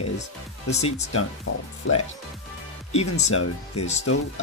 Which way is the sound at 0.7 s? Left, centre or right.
Left.